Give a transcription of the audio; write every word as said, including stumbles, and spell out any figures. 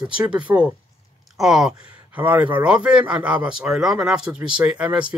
The two before are Hamariv Aravim and Ahavas Olam, and afterwards we say M S.